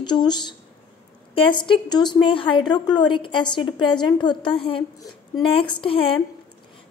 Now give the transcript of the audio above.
Juice. Gastric juice में hydrochloric acid present होता है। नेक्स्ट है।